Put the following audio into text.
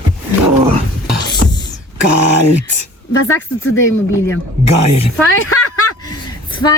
Kalt. Was sagst du zu der Immobilie? Geil. Zwei.